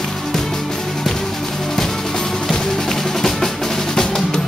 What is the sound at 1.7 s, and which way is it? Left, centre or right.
Drum, centre.